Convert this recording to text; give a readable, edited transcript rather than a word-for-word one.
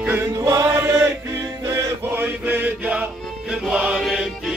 Când oare când te voi vedea, când oare în